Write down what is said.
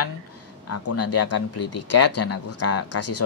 Aku nanti akan beli tiket dan aku kasih.